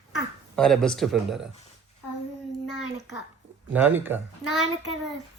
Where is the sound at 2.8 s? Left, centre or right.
Left.